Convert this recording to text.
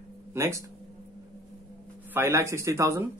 Next 5,60,000.